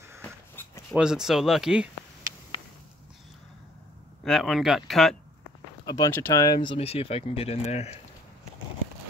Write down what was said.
Wasn't so lucky. That one got cut a bunch of times. Let me see if I can get in there.